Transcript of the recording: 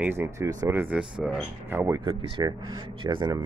Amazing too. So does this Cowboy Cookies here. She has an